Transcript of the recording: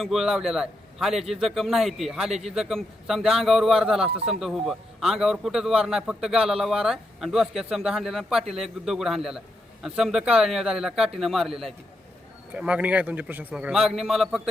गुळ लावलेला आहे. हाल्याची जखम नाही ती. हाल्याची जखम समजा अंगावर वार झाला असता, समजा उभं अंगावर कुठंच वार नाही, फक्त गालाला वार आहे आणि डोसक्यात समजा हाणलेला आणि पाठीला एक दगड हाणलेला आहे आणि समजा काळा निळा झालेला, काठीनं मारलेला आहे ती. काय मागणी काय तुमची प्रशासनाकडे? मागणी मला फक्त.